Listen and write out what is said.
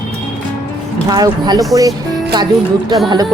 ভালো করে কাজুর দুধটা ভালো।